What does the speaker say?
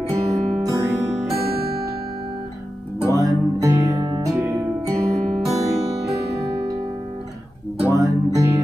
And 3 and 1 and 2 and 3 and 1.